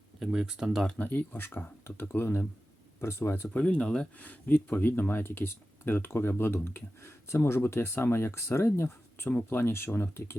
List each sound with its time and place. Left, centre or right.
0.2 s speech: centre
1.0 s speech: left
3.5 s speech: centre
4.2 s speech: left